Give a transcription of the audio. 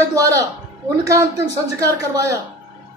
द्वारा उनका अंतिम संस्कार करवाया।